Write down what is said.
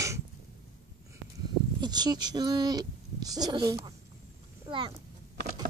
The cheeks are chubby. Lamb.